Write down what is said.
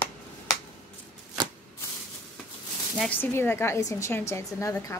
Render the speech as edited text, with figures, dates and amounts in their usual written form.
Next CD that I got is Enchanted. It's another copy.